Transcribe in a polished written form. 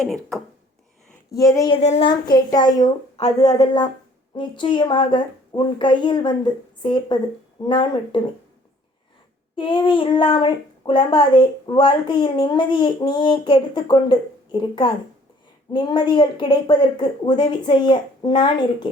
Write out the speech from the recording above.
நிற்கும். எதை எதெல்லாம் கேட்டாயோ அது அதெல்லாம் நிச்சயமாக உன் கையில் வந்து சேர்ப்பது நான் மட்டுமே. தேவையில்லாமல் குழம்பாதே. வாழ்க்கையில் நிம்மதியை நீயே கெடுத்து கொண்டு இருக்காது. நிம்மதிகள் கிடைப்பதற்கு உதவி செய்ய நான் இருக்கிறேன்.